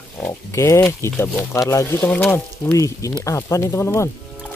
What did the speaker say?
Oke, kita bongkar lagi teman-teman. Wih, ini apa nih teman-teman?